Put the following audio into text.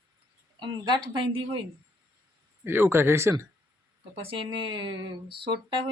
આમ ગાંઠ બાંધી હોય ને. એવું કાંઈક હશે ને. તો પછી એને સોટતા હોય.